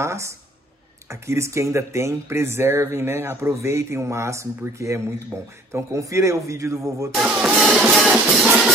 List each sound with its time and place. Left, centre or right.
0.0 s a man's voice: right
7.2 s speech: centre
7.6 s music: centre